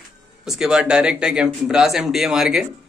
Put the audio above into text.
उसके बाद डायरेक्ट एक ब्रास MTA मार के।